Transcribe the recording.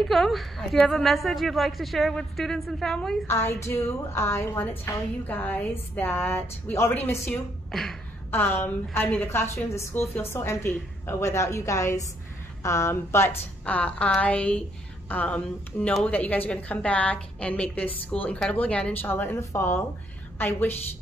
Do you have a message you'd like to share with students and families? I do. I want to tell you guys that we already miss you. I mean, the classrooms, the school feels so empty without you guys. But I know that you guys are going to come back and make this school incredible again, inshallah, in the fall. I wish